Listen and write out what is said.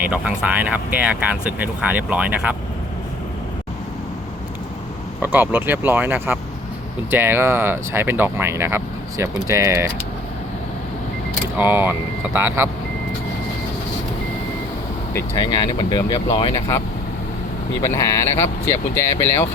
ดอกทางซ้ายนะครับ แก้อาการสึกให้ลูกค้าเรียบร้อยนะครับ ประกอบรถเรียบร้อยนะครับ กุญแจก็ใช้เป็นดอกใหม่นะครับ เสียบกุญแจ ปิด on สตาร์ทครับ ติดใช้งานได้เหมือนเดิมเรียบร้อยนะครับ มีปัญหานะครับ เสียบกุญแจไปแล้ว